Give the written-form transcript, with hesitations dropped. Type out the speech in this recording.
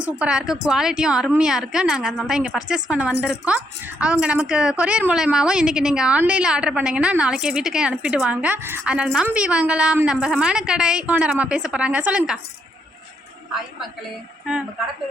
சூப்பராக இருக்குது, குவாலிட்டியும் அருமையாக இருக்குது. நாங்கள் அதனால தான் இங்கே பர்ச்சேஸ் பண்ண வந்திருக்கோம். அவங்க நமக்கு கொரியர் மூலயமாவும் இன்றைக்கி நீங்கள் ஆன்லைனில் ஆர்டர் பண்ணிங்கன்னா நாளைக்கே வீட்டுக்கே அனுப்பிடுவாங்க. அதனால் நம்பி வாங்கலாம். நம்பகமான கடை. ஓனர் அம்மா பேச போகிறாங்க, சொல்லுங்கக்கா. ஹாய் மக்களே, நம்ம கடை பேர்.